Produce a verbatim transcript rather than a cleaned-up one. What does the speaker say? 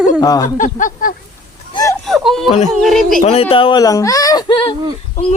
Ah. Panay, panay tawa lang.